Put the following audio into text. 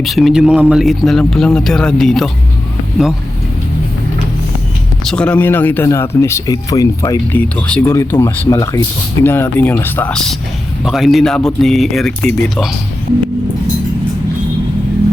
So medyo mga maliit na lang palang natira dito, no? So karamihan nakita natin is 8.5 dito. Siguro ito mas malaki ito. Tignan natin yung nasa taas. Baka hindi naabot ni Eric TV ito.